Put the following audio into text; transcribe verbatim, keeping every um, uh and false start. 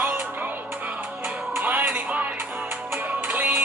Money, clean.